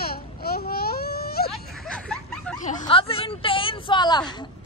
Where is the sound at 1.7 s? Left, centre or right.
Centre.